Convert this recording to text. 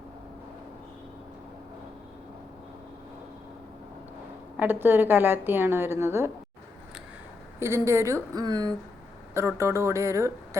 അടുത്തൊരു കലാത്തിയാണ് വരുന്നത്. ഇതിന്റെ ഒരു റൂട്ടോട് കൂടിയൊരു.